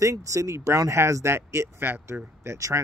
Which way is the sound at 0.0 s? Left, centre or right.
Right.